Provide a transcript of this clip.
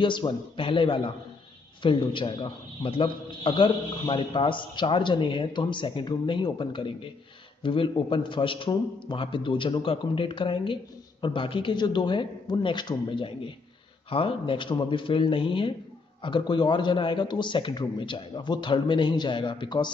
One पहले वाला field हो जाएगा। मतलब अगर हमारे पास चार जने हैं तो हम सेकंड रूम नहीं ओपन करेंगे, we will open first room, वहाँ पे दो जनों को अकोमोडेट कराएंगे और बाकी के जो दो हैं वो नेक्स्ट रूम में जाएंगे। हाँ, नेक्स्ट रूम अभी फिल्ड नहीं है, अगर कोई और जना आएगा तो वो सेकंड रूम में जाएगा, वो थर्ड में नहीं जाएगा, because.